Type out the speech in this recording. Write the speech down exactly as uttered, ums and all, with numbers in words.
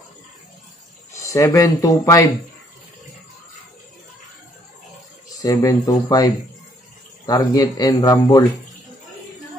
seven two five. seven two five. Target and rumble.